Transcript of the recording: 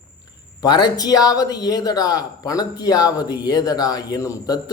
பறச்சியாவது ஏதடா பணத்தியாவது ஏதடா எனும்.